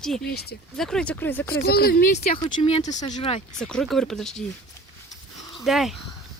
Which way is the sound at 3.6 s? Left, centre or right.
Centre.